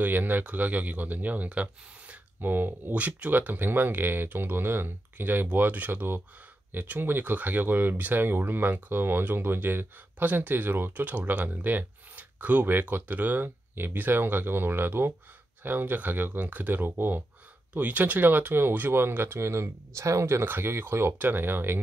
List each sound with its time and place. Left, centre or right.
0.0 s speech: right
2.4 s speech: right
19.4 s speech: right
20.4 s speech: right
21.2 s speech: right